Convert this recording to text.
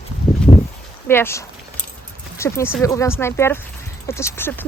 Bierz. Przypnij sobie uwiąz najpierw. Ja też przypnę.